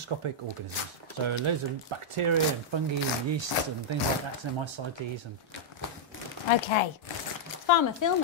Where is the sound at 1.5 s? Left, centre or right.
Right.